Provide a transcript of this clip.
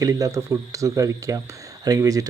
ഇല്ലാത്ത ഫുഡ്സ് കഴിക്കാം, അല്ലെങ്കിൽ.